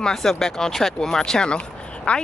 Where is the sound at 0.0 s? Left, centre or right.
Centre.